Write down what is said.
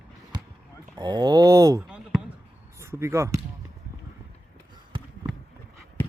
어우, 수비가.